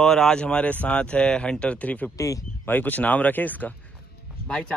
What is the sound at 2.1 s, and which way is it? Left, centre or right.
Speech, left.